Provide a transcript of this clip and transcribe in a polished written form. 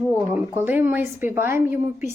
Богом, коли ми співаємо йому пісні.